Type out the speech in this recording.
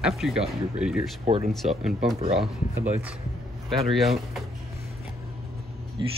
After you got your radiator support and bumper off, headlights, battery out, you